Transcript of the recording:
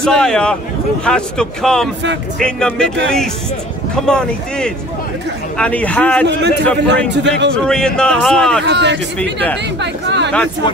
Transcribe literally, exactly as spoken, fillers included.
Messiah has to come in the Middle East. Come on, he did. And he had to bring victory in the heart to defeat death. That's what.